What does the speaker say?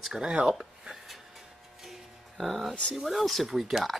It's going to help. Let's see, what else have we got?